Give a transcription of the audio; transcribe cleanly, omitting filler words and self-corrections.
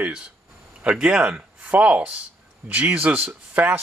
Again, false. Jesus fasted.